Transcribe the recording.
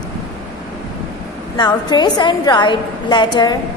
Now trace and write letter.